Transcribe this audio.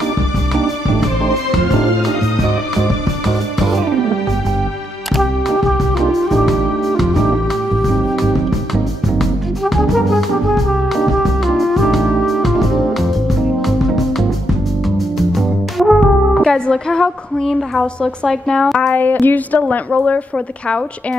Guys, look at how clean the house looks like now. I used a lint roller for the couch and